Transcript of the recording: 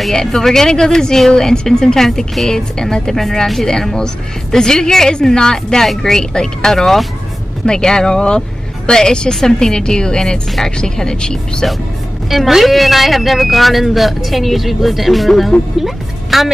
Yet, but we're gonna go to the zoo and spend some time with the kids and let them run around to the animals. The zoo here is not that great, like at all, like at all. But it's just something to do, and it's actually kind of cheap. So. And Maya and I have never gone in the 10 years we've lived in Amarillo. I'm